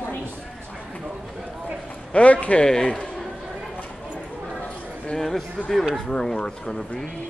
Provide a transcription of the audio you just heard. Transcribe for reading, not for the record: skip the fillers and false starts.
Okay. And this is the dealer's room where it's going to be.